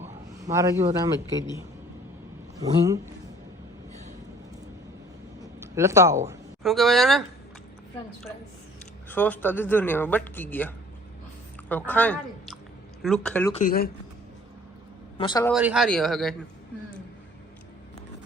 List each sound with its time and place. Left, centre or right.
0.5 s a man's voice: centre
2.6 s a man's voice: centre
5.4 s a sound: centre
6.6 s speech: centre
9.0 s speech: centre
13.5 s speech: left
15.2 s speech: centre
15.5 s speech: centre